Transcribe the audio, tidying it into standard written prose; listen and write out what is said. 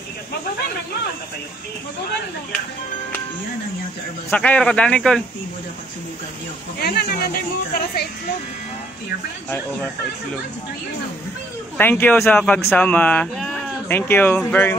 Maguban na mo. Maguban mo. Sakay ra ko dani kol. Yan na naman mo para sa itlog. Ay, over sa itlog. Thank you sa pagsama. Thank you very.